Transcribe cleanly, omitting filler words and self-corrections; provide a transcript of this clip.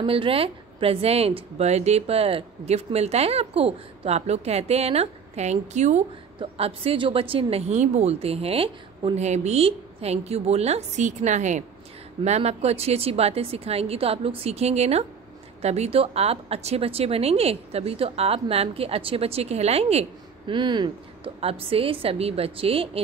मिल रहा है? Present. Birthday पर गिफ्ट मिलता है आपको, तो आप लोग कहते हैं ना thank you. तो अब से जो बच्चे नहीं बोलते हैं उन्हें भी thank you बोलना सीखना है। मैम आपको अच्छी अच्छी बातें सिखाएंगी तो आप लोग सीखेंगे ना, तभी तो आप अच्छे बच्चे बनेंगे, तभी तो आप मैम के अच्छे बच्चे कहलाएंगे। तो अब से सभी बच्चे।